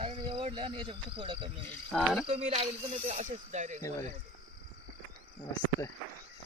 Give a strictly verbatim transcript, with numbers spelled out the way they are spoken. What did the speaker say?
एवढलं आणि याच्यापेक्षा थोडं कमी. हा ना? कमी लागली तर मग ते असेच डायरेक्ट. हे बघा. मस्त.